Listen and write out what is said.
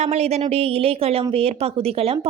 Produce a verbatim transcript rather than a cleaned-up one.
இதனுடைய இலைகளும் வேர் பகுதிகளும்.